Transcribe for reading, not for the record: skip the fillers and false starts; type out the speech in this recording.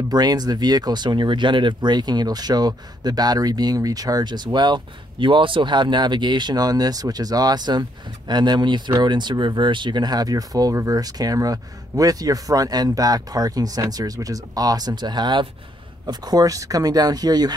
The brains of the vehicle, so when you're regenerative braking, it'll show the battery being recharged as well. You also have navigation on this, which is awesome. And then when you throw it into reverse, you're going to have your full reverse camera with your front and back parking sensors, which is awesome to have. Of course, coming down here, you